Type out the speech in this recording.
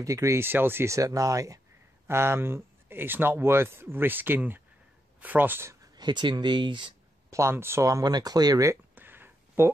Degrees Celsius at night. It's not worth risking frost hitting these plants, so I'm going to clear it. But